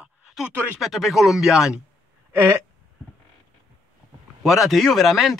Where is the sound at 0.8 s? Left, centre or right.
Centre.